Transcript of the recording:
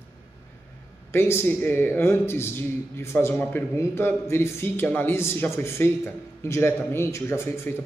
Pense antes de fazer uma pergunta, verifique, analise se já foi feita indiretamente ou já foi feita.